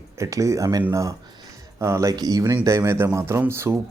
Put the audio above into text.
I mean like evening time అయితే మాత్రం.